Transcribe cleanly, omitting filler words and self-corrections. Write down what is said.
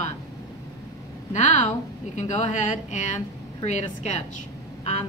Now you can go ahead and create a sketch on